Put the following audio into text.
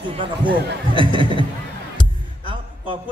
จุดบ้านกระโพก เอาขอบคุณ